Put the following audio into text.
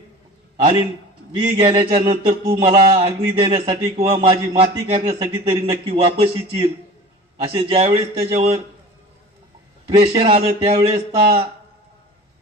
आणि मी गेल्याच्या नंतर तू मला अग्नी देण्यासाठी किंवा माझी माती करण्यासाठी तरी नक्की वापस येशील. असे ज्यावेळेस त्याच्यावर प्रेशर आलं, त्यावेळेस.